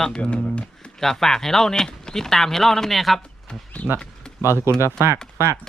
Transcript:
ก็ฝากให้เราเนี่ยติดตามให้เราน้ำแน่ครับ นะบ่าวสกุลก็ฝาก